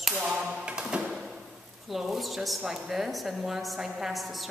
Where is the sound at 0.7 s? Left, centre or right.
Centre.